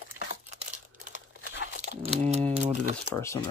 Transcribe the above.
And we'll do this first one.